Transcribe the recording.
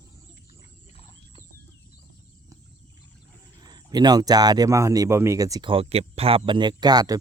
พี่น้องจ๋า เดี๋ยวมาฮอดนี้บ่าวมีก็สิขอเก็บภาพบรรยากาศไว้